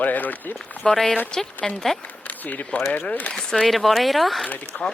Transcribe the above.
Potato chip. Potato chip and then? Sweet potato. Sweet potato. Ready cup.